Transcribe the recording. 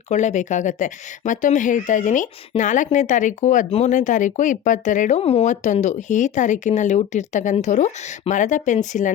ಇಟ್ಕೊಳ್ಳೇಬೇಕಾಗತ್ತೆ. ಮತ್ತೊಮ್ಮೆ ಹೇಳ್ತಾ ಇದ್ದೀನಿ, 4ನೇ ತಾರೀಕು, 13ನೇ ತಾರೀಕು, 22, 31 ಈ ತಾರೀಕಿನಲ್ಲಿ ಹುಟ್ಟಿರ್ತಕ್ಕಂಥವ್ರು ಮರದ ಪೆನ್ಸಿಲನ್ನು.